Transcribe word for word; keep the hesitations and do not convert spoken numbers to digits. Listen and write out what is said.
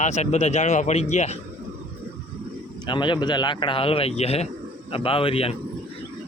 આ સાઈડ બધા ઝાડવા પડી ગયા. આમાં જો બધા લાકડા હલવાઈ ગયા છે આ બાવરિયાના.